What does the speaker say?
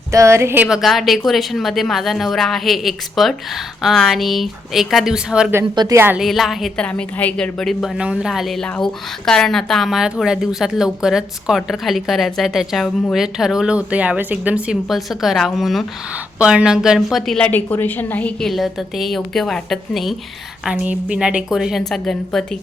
तर हे बघा, डेकोरेशनमध्ये माझा नवरा आहे एक्सपर्ट आणि एका दिवसावर गणपती आलेला आहे, तर आम्ही घाई गडबडीत बनवून राहिलेला आहो, कारण आता आम्हाला थोड्या दिवसात लवकरच क्वार्टर खाली करायचं आहे. त्याच्यामुळे ठरवलं होतं यावेळेस एकदम सिम्पलसं करावं म्हणून, पण गणपतीला डेकोरेशन नाही केलं तर ते योग्य वाटत नाही आणि बिना डेकोरेशनचा गणपती.